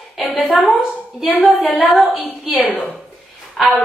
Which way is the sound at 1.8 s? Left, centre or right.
Centre.